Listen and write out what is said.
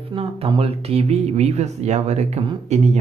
Tamil TV viewers யாவருக்கும் இனிய.